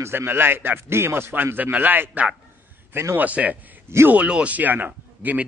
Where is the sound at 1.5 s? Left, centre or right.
Right.